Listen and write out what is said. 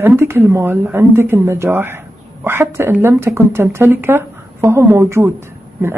عندك المال، عندك النجاح، وحتى إن لم تكن تمتلكه فهو موجود من.